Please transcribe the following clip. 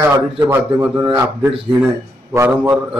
ऑडिटच्या माध्यमातून अपडेट्स घेणे, वारंवार.